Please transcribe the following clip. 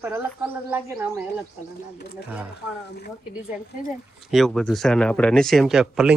પર અલગ કલર લાગે ને આમાં અલગ કલર લાગે, એટલે પણ આમ નોખી ડિઝાઇન થઈ જાય. એવું બધું છે. અને આપણે નીચે એમ કે પલંગ.